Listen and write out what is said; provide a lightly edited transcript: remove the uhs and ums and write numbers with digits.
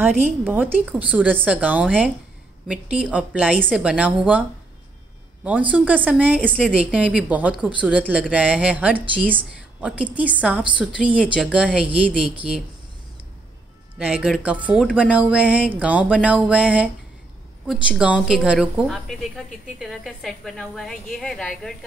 बाहर ही बहुत ही खूबसूरत सा गांव है, मिट्टी और प्लाई से बना हुआ। मानसून का समय है इसलिए देखने में भी बहुत खूबसूरत लग रहा है हर चीज़, और कितनी साफ़ सुथरी ये जगह है ये देखिए। रायगढ़ का फोर्ट बना हुआ है, गांव बना हुआ है, कुछ गांव के घरों को आपने देखा कितनी तरह का सेट बना हुआ है। ये है रायगढ़ का।